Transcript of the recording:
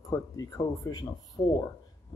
put the coefficient of 4.